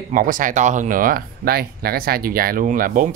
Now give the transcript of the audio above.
Một cái size to hơn nữa, đây là cái size chiều dài luôn là 4.